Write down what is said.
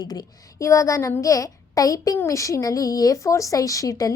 Degree. ಇವಾಗ ನಮಗೆ typing ಮಿಷಿನಲ್ಲಿ A4 size ಶೀಟಲ್ಲಿ.